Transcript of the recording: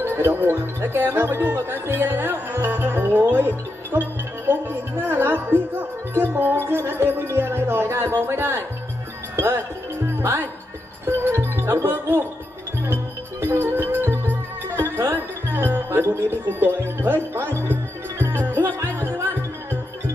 ไม่ต้องห่วง แล้วแกไม่ต้องมายุ่งกับการซีอะไรแล้ว โอ้ยก็องค์หญิงน่ารักพี่ก็แค่มองแค่นั้นเองไม่มีอะไรหรอก ไม่ได้มองไม่ได้ เฮ้ย ไป จับมือกู เชิญ เดี๋ยวพรุ่งนี้พี่คุมตัวเองเฮ้ยไป มึงไปก่อนสิวะ